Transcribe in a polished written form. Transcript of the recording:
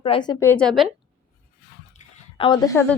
প্রাইসে পেয়ে যাবেন। আমাদের সাথে।